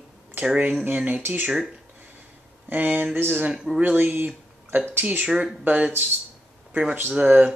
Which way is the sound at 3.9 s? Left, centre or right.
Right.